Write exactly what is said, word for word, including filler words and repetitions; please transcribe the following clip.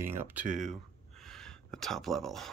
Up to the top level.